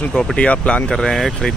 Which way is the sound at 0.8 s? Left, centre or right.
Centre.